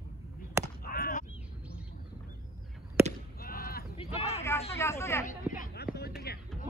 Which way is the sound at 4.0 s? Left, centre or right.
Left.